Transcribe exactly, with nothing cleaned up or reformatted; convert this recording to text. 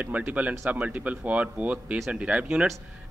Multiple and sub multiple for both base and derived units.